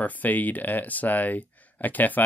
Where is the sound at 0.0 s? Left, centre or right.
Left.